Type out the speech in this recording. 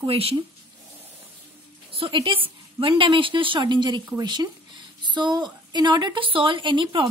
Equation. So it is one-dimensional Schrodinger equation. So in order to solve any problem,